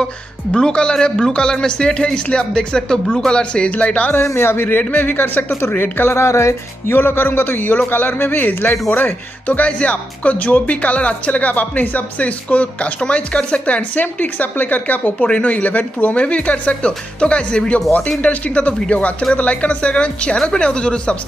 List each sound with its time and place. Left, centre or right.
0.6 s a man's voice: centre
3.7 s speech: left
4.3 s a man's voice: left
6.1 s speech: left
6.9 s a man's voice: left; by 21.2 s centre